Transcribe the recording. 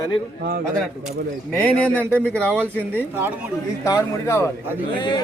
అదనట్టు main ఏంటంటే మీకు రావాల్సింది ఈ తాడుముడి రావాలి.